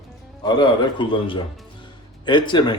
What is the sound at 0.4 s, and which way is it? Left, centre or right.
Speech, centre.